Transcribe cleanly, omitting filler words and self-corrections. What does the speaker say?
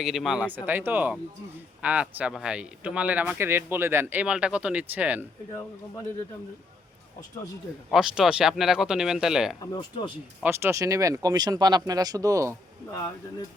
মাল আছে, তাই তো? জি জি। আচ্ছা ভাই, একটু মালের আমাকে রেট বলে দেন। এই মালটা কত নিচ্ছেন? এটা কোম্পানির রেট আমি 88 টাকা। 88। আপনারা কত নেবেন তাহলে? আমি 88। 88 নেবেন। কমিশন পান আপনারা শুধু? না, এটা নেট।